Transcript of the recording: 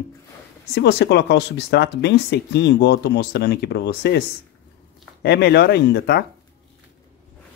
Se você colocar o substrato bem sequinho, igual eu tô mostrando aqui pra vocês, é melhor ainda, tá?